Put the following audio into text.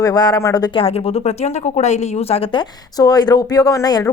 ವ್ಯವಹಾರ ಮಾಡೋದಕ್ಕೆ ಆಗಿರ್ಬೋದು, ಪ್ರತಿಯೊಂದಕ್ಕೂ ಕೂಡ ಇಲ್ಲಿ ಯೂಸ್ ಆಗುತ್ತೆ. ಸೊ ಇದರ ಉಪಯೋಗವನ್ನು ಎಲ್ಲರೂ.